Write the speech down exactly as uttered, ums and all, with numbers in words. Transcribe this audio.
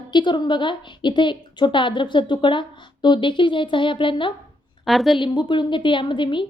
नक्की करून बघा. इथे एक छोटा अद्रकचा तुकडा तो देखील घ्यायचा आहे आपल्याला. अर्धा लिंबू पिळून घेते यामध्ये मी.